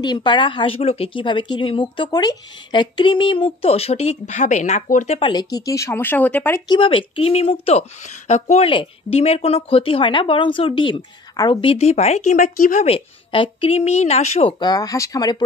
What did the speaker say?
ডিম পাড়া হাঁসগুলোকে কিভাবে কৃমি মুক্ত করি, কৃমি মুক্ত সঠিকভাবে না করতে পারলে কি কি সমস্যা হতে পারে, কিভাবে কৃমি মুক্ত করলে ডিমের কোনো ক্ষতি হয় না বরঞ্চ ডিম আরও বৃদ্ধি পায়, কিংবা কিভাবে কৃমিনাশক হাঁস খামারে।